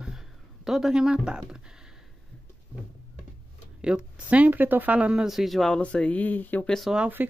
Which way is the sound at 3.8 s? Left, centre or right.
Centre.